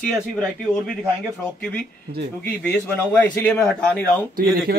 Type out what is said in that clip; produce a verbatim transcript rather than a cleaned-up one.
ऐसी वैरायटी और भी दिखाएंगे फ्रॉक की भी, जी। क्योंकि बेस बना हुआ है इसीलिए मैं हटा नहीं रहा हूँ। ये तो ये देखिए। देखिए।